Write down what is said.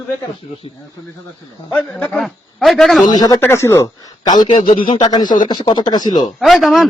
40,000 টাকা ছিল। কালকে যে দুজন টাকা নিছে ওদের কাছে কত টাকা ছিল?